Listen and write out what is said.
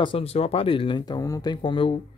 Do seu aparelho, né? Então não tem como eu